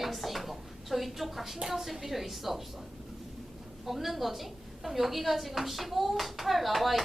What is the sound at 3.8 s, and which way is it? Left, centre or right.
A child's voice, centre.